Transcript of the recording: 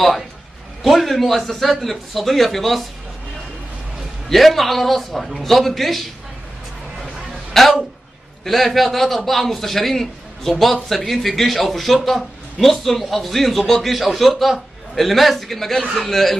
كل المؤسسات الاقتصادية في مصر يا اما على راسها ضابط جيش، أو تلاقي فيها 3 4 مستشارين ضباط سابقين في الجيش أو في الشرطة، نص المحافظين ضباط جيش أو شرطه، اللي ماسك المجالس.